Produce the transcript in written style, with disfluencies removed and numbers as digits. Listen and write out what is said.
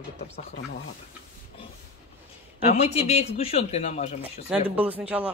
Там сахара маловато. А мы тебе их сгущенкой намажем еще сверху. Надо было сначала.